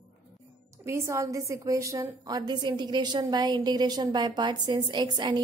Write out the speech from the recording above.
We solve this equation or this integration by integration by parts since x and